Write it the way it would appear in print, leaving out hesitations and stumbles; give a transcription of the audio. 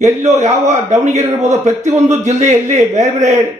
ಎಲ್ಲೋ ಯಾವ ದಾವಣಗೆರೆ ಇರ್ಬೋದು, ಪ್ರತಿಯೊಂದು ಜಿಲ್ಲೆಯಲ್ಲಿ ಬೇರೆ ಬೇರೆ.